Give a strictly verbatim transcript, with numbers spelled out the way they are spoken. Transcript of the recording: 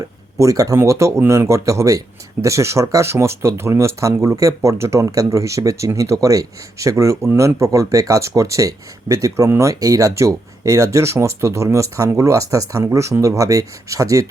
পরিকাঠামোগত উন্নয়ন করতে হবে। দেশের সরকার সমস্ত ধর্মীয় স্থানগুলোকে পর্যটন কেন্দ্র হিসেবে চিহ্নিত করে সেগুলির উন্নয়ন প্রকল্পে কাজ করছে। ব্যতিক্রম নয় এই রাজ্য। এই রাজ্যের সমস্ত ধর্মীয় স্থানগুলো, আস্থার স্থানগুলো সুন্দরভাবে সাজিয়ে।